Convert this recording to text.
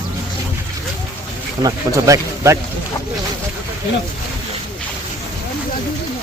అన్న, కొంచెం back, back.